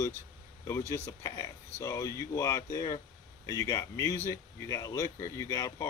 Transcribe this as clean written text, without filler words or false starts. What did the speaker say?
It was just a path. So you go out there and you got music, you got liquor, you got a party.